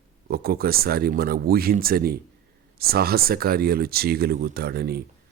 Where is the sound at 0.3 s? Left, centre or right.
Right.